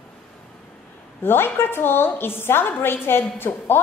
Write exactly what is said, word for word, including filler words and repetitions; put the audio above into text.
Loy Krathong is celebrated to